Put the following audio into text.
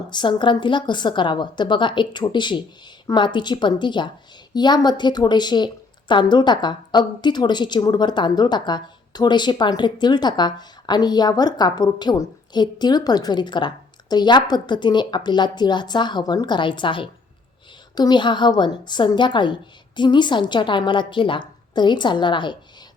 संक्रांतीला कसं करावं? तर बघा, एक छोटीशी मातीची पंती घ्या, यामध्ये थोडेसे तांदूळ टाका, अगदी थोडेसे चिमूटभर तांदूळ टाका, थोडेसे पांढरे तीळ टाका आणि यावर कापूर ठेवून हे तीळ प्रज्वलित करा. तर या पद्धतीने आपल्याला तिळाचा हवन करायचा आहे. तुम्ही हा हवन संध्याकाळी तिन्ही सांजच्या टायमाला केला तरी चालणार आहे.